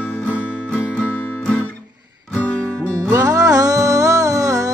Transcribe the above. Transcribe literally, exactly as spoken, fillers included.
Whoa.